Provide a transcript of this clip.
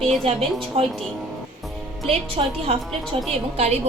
পেয়ে যাবেন 6টি প্লেট, 6টি হাফ প্লেট, 6টি এবং কারি।